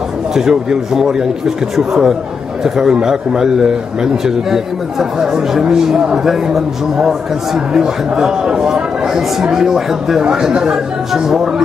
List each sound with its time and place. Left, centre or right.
0.3 s a man's voice: centre